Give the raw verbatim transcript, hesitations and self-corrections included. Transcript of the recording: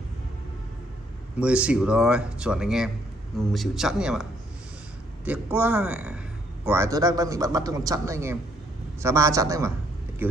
mười xỉu rồi, chuẩn anh em. mười xỉu chẵn anh em ạ. Tiếc quá. Quả tôi đang đang bị bắt bắt con chẵn đấy anh em. Ra ba chẵn đấy mà. Kiểu.